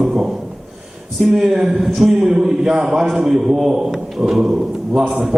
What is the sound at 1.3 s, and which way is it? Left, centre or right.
Speech, centre.